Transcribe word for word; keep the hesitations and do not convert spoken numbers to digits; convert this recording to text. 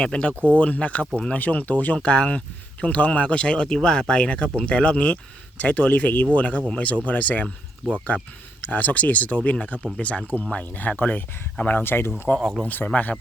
เป็นตะโคนนะครับผมเนาะช่วงโตช่วงกลางช่วงท้องมาก็ใช้ออติว่าไปนะครับผมแต่รอบนี้ใช้ตัวรีเฟกอีโวนะครับผมไอโซพาราแซมบวกกับ ซอกซี่สโตบินนะครับผมเป็นสารกลุ่มใหม่นะฮะก็เลยเอามาลองใช้ดูก็ออกรวงสวยมากครับ